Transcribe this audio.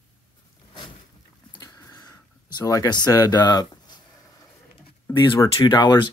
So like I said, these were $2.